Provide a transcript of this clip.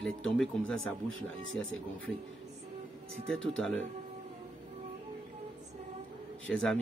Elle est tombée comme ça, sa bouche là, ici, elle s'est gonflée. C'était tout à l'heure. Chers amis.